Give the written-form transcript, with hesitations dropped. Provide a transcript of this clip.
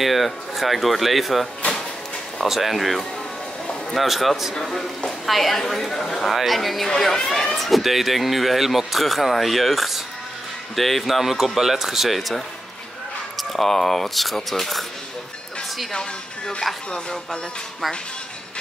Ga ik door het leven als Andrew. Nou schat. Hi Andrew. Hi. I'm your new girlfriend. Dee denkt nu weer helemaal terug aan haar jeugd. Dee heeft namelijk op ballet gezeten. Oh, wat schattig. Dat zie dan wil ik eigenlijk wel weer op ballet, maar...